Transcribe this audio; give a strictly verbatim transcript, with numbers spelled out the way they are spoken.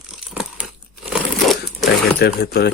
প্যাকেটের ভেতরে।